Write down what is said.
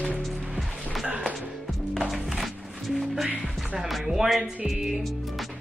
So I have my warranty.